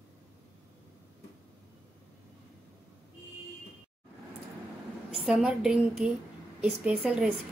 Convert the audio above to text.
Summer drink की special recipe.